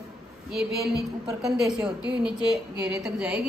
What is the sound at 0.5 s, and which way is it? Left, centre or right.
A woman's voice, centre.